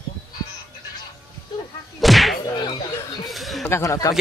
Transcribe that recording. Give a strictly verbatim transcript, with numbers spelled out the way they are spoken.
Apakah kau nak?